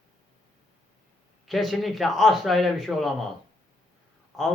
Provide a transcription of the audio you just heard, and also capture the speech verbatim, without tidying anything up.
Kesinlikle asla öyle bir şey olamaz.